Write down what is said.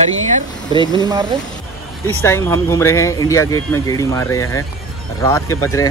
रही है यार, ब्रेक भी नहीं मार रहे। इस टाइम हम घूम रहे हैं इंडिया गेट में, गेड़ी मार रहे हैं। रात के बज रहे।